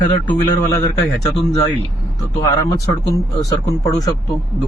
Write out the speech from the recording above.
एखादा टू व्हीलरवाला जर का ह्याच्यातून जाईल तर तो आरामात सरकून सरकून पडू शकतो.